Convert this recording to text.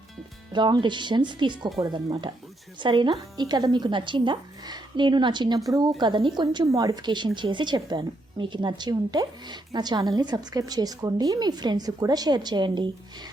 Wrong decisions తీసుకోకూడదన్నమాట. సరేనా? ఈ కథ మీకు నచ్చిందా? నేను నా చిన్నప్పుడు కథని కొంచెం మోడిఫికేషన్ చేసి చెప్పాను. మీకు నచ్చి ఉంటే నా ఛానల్ని సబ్స్క్రైబ్ చేసుకోండి, మీ ఫ్రెండ్స్కి కూడా షేర్ చేయండి.